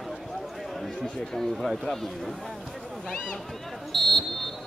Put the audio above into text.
En Cissé kan een vrije trap nemen.